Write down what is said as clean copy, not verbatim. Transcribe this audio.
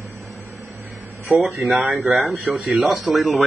49 grams, so she lost a little weight.